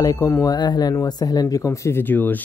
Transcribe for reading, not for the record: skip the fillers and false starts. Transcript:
عليكم واهلا وسهلا بكم في فيديو.